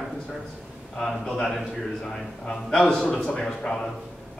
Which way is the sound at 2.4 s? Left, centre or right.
Centre.